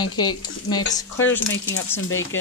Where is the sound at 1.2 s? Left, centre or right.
Left.